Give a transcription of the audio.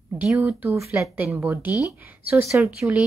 Due to flattened body, so circulation